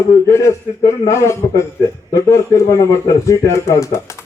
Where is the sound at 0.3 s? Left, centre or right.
Left.